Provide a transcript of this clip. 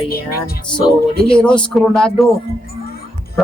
Ayan. So, Lily Rose Coronado.